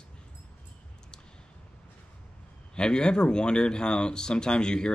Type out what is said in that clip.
Have you ever wondered how sometimes you hear